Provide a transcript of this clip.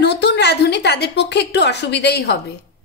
নতুন রাঁধুনি তাদের পক্ষে একটু অসুবিধাই হবে।